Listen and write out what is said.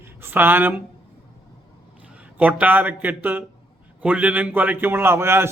സ്ഥാനം, കൊട്ടാരക്കെട്ട്, കൊല്ലിനും കൊലയ്ക്കുമുള്ള അവകാശം.